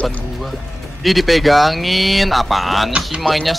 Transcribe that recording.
Depan gua. Ih, dipegangin. Apaan sih mainnya?